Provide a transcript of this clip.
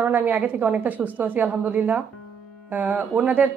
কারণ আমি আগে থেকে অনেকটা সুস্থ আছি আলহামদুলিল্লাহ। ওনাদের।